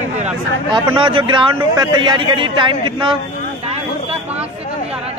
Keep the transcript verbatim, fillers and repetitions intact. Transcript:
अपना जो ग्राउंड पे तैयारी करी, टाइम कितना? टाइम उसका पाँच से कम।